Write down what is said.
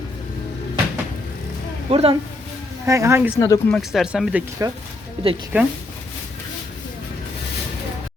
Buradan hangisine dokunmak istersen, bir dakika. Bir dakika.